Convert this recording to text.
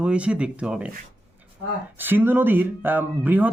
হয়েছে দেখতে হবে। সিন্ধু নদীর বৃহৎ।